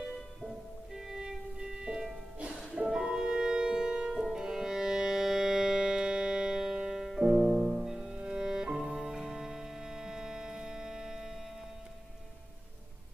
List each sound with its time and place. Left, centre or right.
0.9 s music: centre
7.3 s music: right